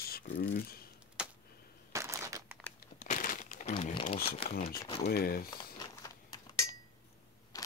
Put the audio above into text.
Screws. And it also comes with